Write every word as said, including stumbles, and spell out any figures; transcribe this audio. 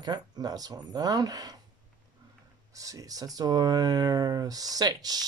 Okay, that's one down. Let's see, Side store Sage.